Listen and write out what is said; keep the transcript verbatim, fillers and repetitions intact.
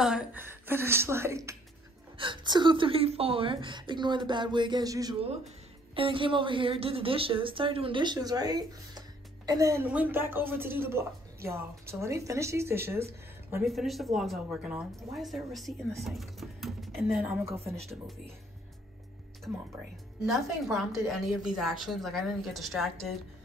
I finished like two, three, four. Ignore the bad wig as usual. And then came over here, did the dishes, started doing dishes, right? And then went back over to do the vlog. Y'all, so let me finish these dishes. Let me finish the vlogs I was working on. Why is there a receipt in the sink? And then I'm gonna go finish the movie. Come on, brain. Nothing prompted any of these actions. Like, I didn't get distracted.